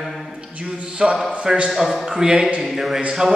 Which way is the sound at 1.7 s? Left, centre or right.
Centre.